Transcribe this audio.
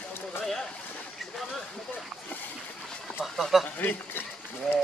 តោះតោះ។